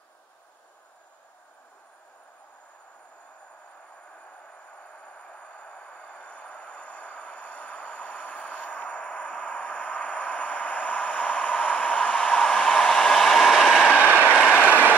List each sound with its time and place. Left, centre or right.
5.0 s train: left; by 13.8 s centre
13.8 s train: left